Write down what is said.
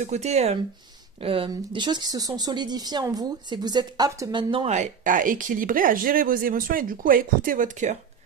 Côté des choses qui se sont solidifiées en vous, c'est que vous êtes apte maintenant à équilibrer, à gérer vos émotions et du coup à écouter votre cœur.